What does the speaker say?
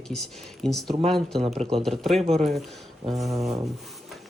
Якісь інструменти, наприклад, ретривери.